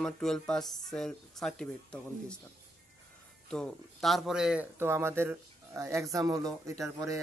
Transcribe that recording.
আমার 12 পাসের সার্টিফিকেট তখন দিয়েছিলাম। তো তারপরে তো আমাদের এক্সাম হলো, এটার পরে।